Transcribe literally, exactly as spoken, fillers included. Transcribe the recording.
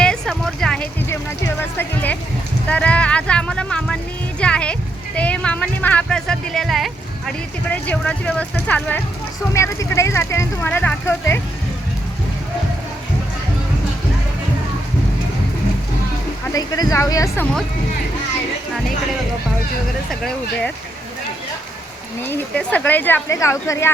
समोर जे आहे ती जेवणाची व्यवस्था केली आहे. तर आज आम्हाला मामांनी जे आहे ते मामांनी महाप्रसाद दिलेला आहे आणि तिकडे जेवणाची व्यवस्था चालू आहे. सो मी आता तिकडेही जाते आणि तुम्हाला दाखवते. आता इकडे जाऊया समोर आणि इकडे बघा भाऊजी वगैरे सगळे उभे आहेत आणि इथे सगळे जे आपले गावकरी.